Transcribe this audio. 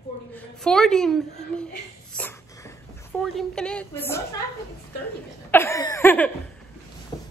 40 minutes. 40 minutes. 40 minutes. With no traffic, it's 30 minutes.